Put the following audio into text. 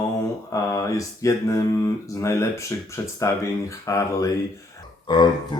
A jest jednym z najlepszych przedstawień Harley ever.